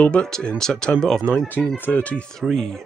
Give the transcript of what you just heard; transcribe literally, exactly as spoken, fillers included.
Gilbert in September of nineteen thirty-three.